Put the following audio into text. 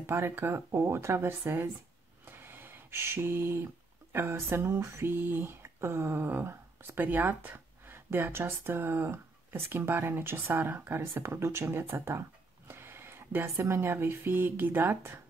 Pare că o traversezi și să nu fii speriat de această schimbare necesară care se produce în viața ta. De asemenea, vei fi ghidat.